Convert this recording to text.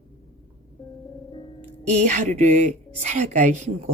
이 하루를 살아갈 힘과.